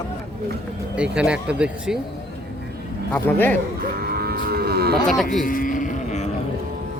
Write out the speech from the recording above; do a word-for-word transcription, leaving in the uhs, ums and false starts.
এইখানে একটা দেখছি, আপনাদের বাচ্চাটা কি?